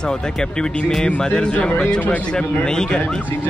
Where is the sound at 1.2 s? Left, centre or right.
Left.